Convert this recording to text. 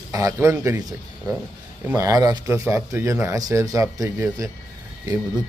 આકલન કરી શકીએ, બરાબર? એમાં આ રાષ્ટ્ર સાફ થઈ જાય ને આ શહેર સાફ થઈ જશે, એ બધું.